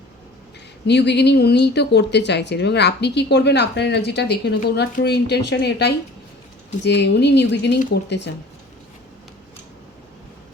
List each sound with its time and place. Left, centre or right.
0.9 s a woman's voice: left